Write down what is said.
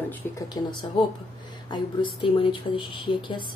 Onde fica aqui a nossa roupa. Aí o Bruce tem mania de fazer xixi aqui assim.